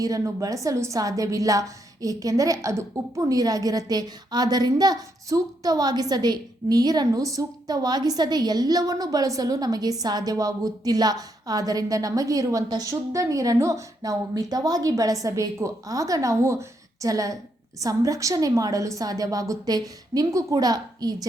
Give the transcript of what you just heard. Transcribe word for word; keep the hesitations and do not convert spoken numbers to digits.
ನೀರನ್ನು ಬಳಸಲು ಸಾಧ್ಯವಿಲ್ಲ, ಏಕೆಂದರೆ ಅದು ಉಪ್ಪು ನೀರಾಗಿರುತ್ತೆ. ಆದ್ದರಿಂದ ಸೂಕ್ತವಾಗಿಸದೆ ನೀರನ್ನು ಸೂಕ್ತವಾಗಿಸದೆ ಎಲ್ಲವನ್ನು ಬಳಸಲು ನಮಗೆ ಸಾಧ್ಯವಾಗುತ್ತಿಲ್ಲ. ಆದ್ದರಿಂದ ನಮಗೆ ಇರುವಂಥ ಶುದ್ಧ ನೀರನ್ನು ನಾವು ಮಿತವಾಗಿ ಬಳಸಬೇಕು. ಆಗ ನಾವು ಜಲ ಸಂರಕ್ಷಣೆ ಮಾಡಲು ಸಾಧ್ಯವಾಗುತ್ತೆ. ನಿಮಗೂ ಕೂಡ ಈ ಜ.